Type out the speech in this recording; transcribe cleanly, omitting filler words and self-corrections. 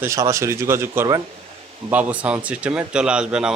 সরাসরি যোগাযোগ করবেন, বাবু সাউন্ড সিস্টেমে চলে আসবেন।